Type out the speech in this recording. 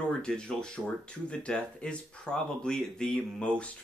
Digital short To the Death is probably the most